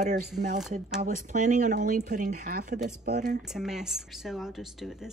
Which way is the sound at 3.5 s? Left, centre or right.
Centre.